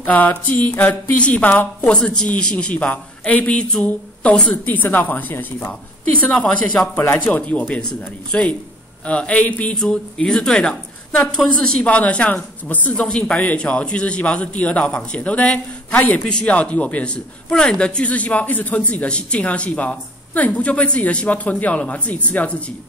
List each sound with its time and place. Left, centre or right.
0.0 s a woman's voice: left
6.8 s a woman's voice: left
7.4 s a man's voice: centre
9.8 s a man's voice: centre